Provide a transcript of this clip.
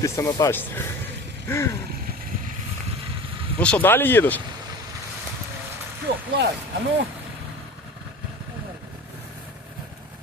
На тачці. Ну що, далі їдеш? Все, хватит. А ну.